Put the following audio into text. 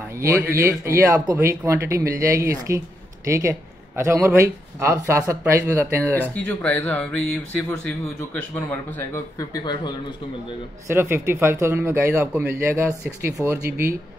ये आपको भाई क्वांटिटी मिल जाएगी इसकी, ठीक है। अच्छा उमर भाई, आप साथ साथ प्राइस बताते हैं ज़रा। इसकी जो प्राइस है हमारे, ये सिर्फ और सिर्फ जो कस्टमर हमारे पास आएगा 55,000 में उसको मिल जाएगा। सिर्फ 55,000 में गाइस आपको मिल जाएगा, 64 GB।